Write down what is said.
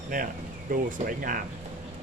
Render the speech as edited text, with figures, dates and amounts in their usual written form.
เนี่ยดูสวยงาม